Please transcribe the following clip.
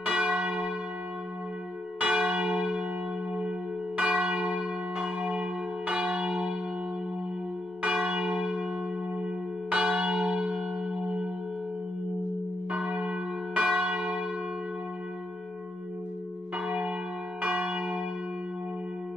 (no speech)